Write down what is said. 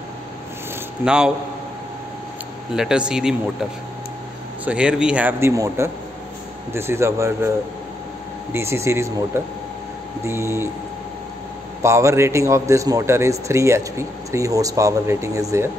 Now let us see the motor. So here we have the motor. This is our DC series motor. The power rating of this motor is 3 HP, 3 horsepower rating is there.